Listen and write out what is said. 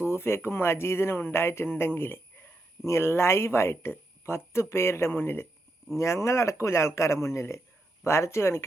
സൂഫിയക്കും മജീദിനും ഉണ്ടായിട്ടുണ്ടെങ്കിൽ നീ ലൈവായിട്ട് 10 പേരുടെ മുന്നിൽ, ഞങ്ങളടക്കമുള്ള ആൾക്കാരുടെ മുന്നിൽ വരച്ച് കാണിക്കും.